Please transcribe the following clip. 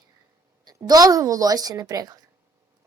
Довге волосся, наприклад.